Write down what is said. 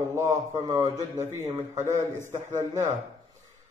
الله، فما وجدنا فيه من حلال استحللناه.